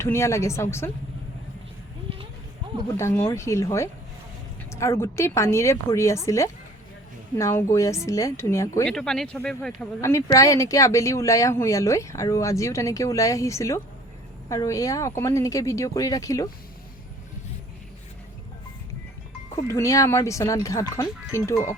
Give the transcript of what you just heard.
ধুনীয়া লাগে চাওকচোন, বহুত ডাঙৰ শিল হয় আৰু গোটেই পানীৰে ভৰি আছিলে, নাও গৈ আছিলে ধুনীয়াকৈ। এইটো পানীত চবেই ভয় খাব। আমি প্ৰায় এনেকৈ আবেলি ওলাই আহোঁ ইয়ালৈ আৰু আজিও তেনেকৈ ওলাই আহিছিলোঁ আৰু এয়া অকণমান এনেকৈ ভিডিঅ' কৰি ৰাখিলোঁ। খুব ধুনীয়া আমাৰ বিশ্বনাথ ঘাটখন, কিন্তু।